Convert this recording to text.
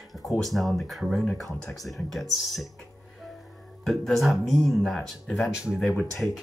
Of course, now in the corona context, they don't get sick. But does that mean that eventually they would take